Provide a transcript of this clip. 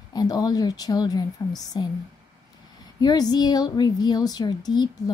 and all your children from sin. Your zeal reveals your deep